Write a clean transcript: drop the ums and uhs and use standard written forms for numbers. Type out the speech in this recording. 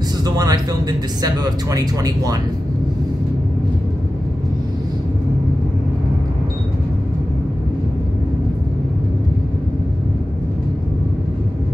This is the one I filmed in December of 2021.